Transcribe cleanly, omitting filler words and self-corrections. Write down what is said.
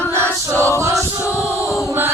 Нашого шума.